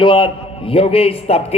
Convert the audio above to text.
Yogesh Tapkir.